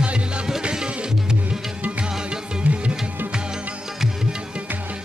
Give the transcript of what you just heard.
लभदी। नूर खुदा या सुरूर खुदा।